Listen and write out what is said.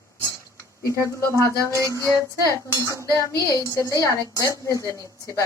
পিঠাগুলো ভাজা হয়ে গিয়েছে, এখন তুলে আমি এই তেলেই আরেক ব্যাচ ভেজে নিচ্ছি।